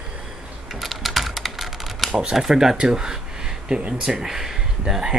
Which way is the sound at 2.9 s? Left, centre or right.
Centre.